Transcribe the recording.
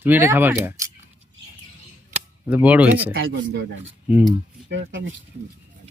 তুমি এটা খাবা কে? এটা বড় হয়েছে। তাই গন্ধ দেন। হুম। ভিতরেটা মিষ্টি।